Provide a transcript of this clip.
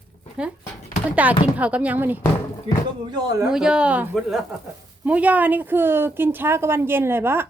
ฮะคุณตากินข้าวกับหยังมานี่ กินก็หมูยอแล้ว หมูยอ หมดแล้ว หมูยอนี่คือกินเช้ากับวันเย็นเลยปะ